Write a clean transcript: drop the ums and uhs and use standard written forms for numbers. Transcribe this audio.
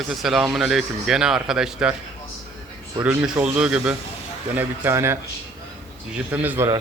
Selamun aleyküm. Gene arkadaşlar, görülmüş olduğu gibi gene bir tane jipimiz var.